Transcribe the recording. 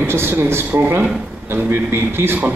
Interested in this program, and we'd be please contact.